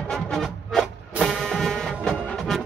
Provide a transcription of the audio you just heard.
(no speech)